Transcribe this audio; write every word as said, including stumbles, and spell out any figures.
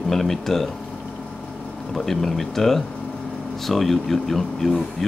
Millimeter, about eight millimeter. So you you you you.